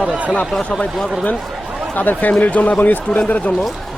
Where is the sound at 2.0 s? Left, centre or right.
Left.